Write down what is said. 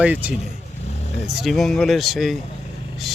চিনে। শ্রীমঙ্গলের সেই।